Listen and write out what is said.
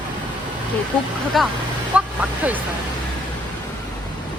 이렇게 도크가 꽉 막혀 있어요.